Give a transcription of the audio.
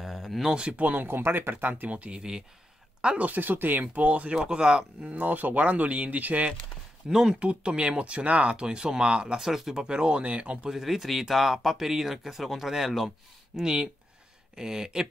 Non si può non comprare per tanti motivi. Allo stesso tempo, se c'è qualcosa, non lo so, guardando l'indice, non tutto mi ha emozionato. Insomma, la storia su Paperone è un po' trita, Paperino e il Castello Contranello, ni. E